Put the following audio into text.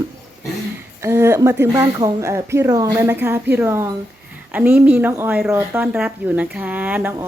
มาถึงบ้านของพี่รองแล้วนะคะ พี่รอง อันนี้มีน้องออยรอต้อนรับอยู่นะคะ น้องอ